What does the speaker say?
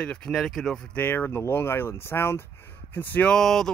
State of Connecticut over there in the Long Island Sound. You can see all the